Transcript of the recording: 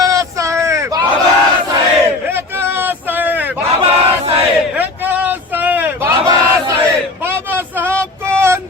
साहेब, बाबासाहेब, एकच साहेब, बाबासाहेब, एकच साहेब, बाबासाहेब, बाबासाहेब कोण?